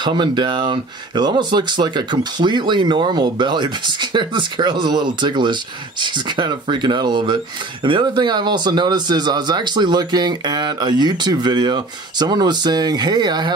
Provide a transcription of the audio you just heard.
Coming down. It almost looks like a completely normal belly. This girl's a little ticklish. She's kind of freaking out a little bit. And the other thing I've also noticed is I was actually looking at a YouTube video. Someone was saying, hey, I have